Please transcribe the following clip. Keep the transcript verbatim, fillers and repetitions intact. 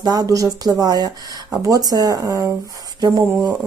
Да, дуже впливає, або це в прямому.